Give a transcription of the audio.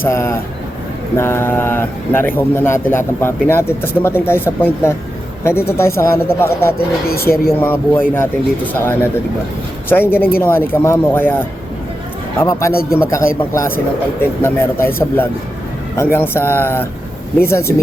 Sa na-rehome na natin lahat ng puppy natin. Tapos dumating tayo sa point na nandito tayo sa Canada, bakit natin hindi i-share yung mga buhay natin dito sa Canada, di ba? So ayun, ganun ginawa ni Kamamo, kaya mapapanood yung magkakaibang klase ng content na meron tayo sa vlog hanggang sa minsan.